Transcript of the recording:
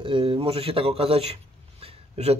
Może się tak okazać, że